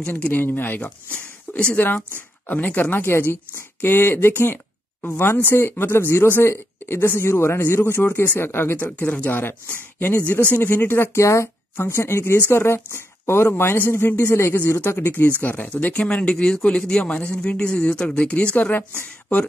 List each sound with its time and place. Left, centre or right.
0.2 s speech: left
1.6 s speech: centre; by 8.9 s left
8.9 s speech: left
15.9 s a man's voice: centre